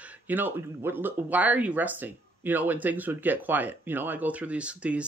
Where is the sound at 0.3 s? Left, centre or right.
Centre.